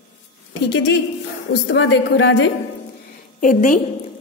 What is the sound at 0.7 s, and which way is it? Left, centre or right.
A woman's voice, left.